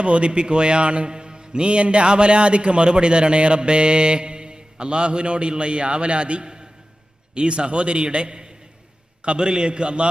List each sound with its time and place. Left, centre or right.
0.0 s a man's voice: right
1.1 s a man's voice: right